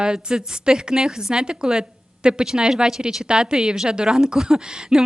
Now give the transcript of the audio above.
Це з тих книг, знаєте, коли ти починаєш ввечері читати і вже до ранку не